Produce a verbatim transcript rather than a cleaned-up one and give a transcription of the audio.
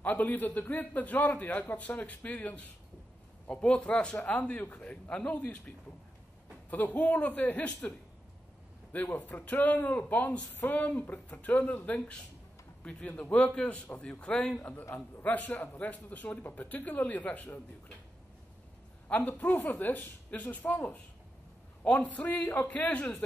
I believe that the great majority, I've got some experience of both Russia and the Ukraine, I know these people, for the whole of their history, there were fraternal bonds, firm fraternal links between the workers of the Ukraine and, the, and Russia and the rest of the Soviet, but particularly Russia and the Ukraine. And the proof of this is as follows. On three occasions,